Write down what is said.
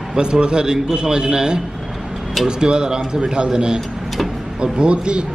बस थोड़ा सा रिंग को समझना है और उसके बाद आराम से बिठा देना है। और बहुत ही